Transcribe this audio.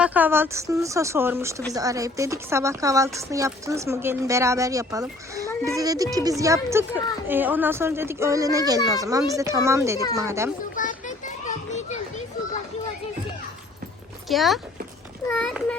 Kahvaltısını da sormuştu bizi arayıp. Dedik ki sabah kahvaltısını yaptınız mı? Gelin beraber yapalım. Bize dedik ki biz yaptık. Ondan sonra dedik öğlene gelin o zaman. Biz de tamam dedik madem. Ya?